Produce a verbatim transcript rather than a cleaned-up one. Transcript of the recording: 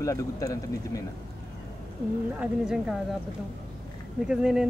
అడుగుతారంటే నిజమేనా? అది నిజం కాదు, అబద్ధం. Because నేను.